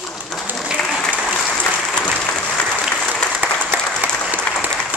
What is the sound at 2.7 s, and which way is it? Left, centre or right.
Applause, centre.